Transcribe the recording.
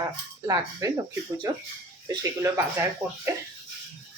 লাগবে লক্ষ্মী পুজোর, তো সেগুলো বাজার করতে।